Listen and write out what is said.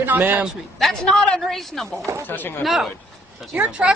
Do not touch me. That's not unreasonable. Touching my board. You're